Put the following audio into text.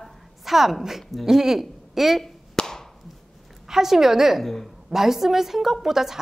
3, 네. 2, 1 하시면은 네. 말씀을 생각보다